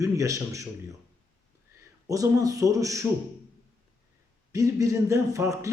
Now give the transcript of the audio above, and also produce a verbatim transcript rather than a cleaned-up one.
Gün yaşamış oluyor. O zaman soru şu. Birbirinden farklı.